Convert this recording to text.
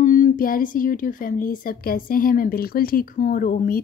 प्यारी सी YouTube family, सब कैसे हैं? मैं बिल्कुल ठीक हूँ और उम्मीद।